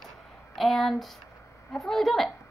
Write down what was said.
And I haven't really done it.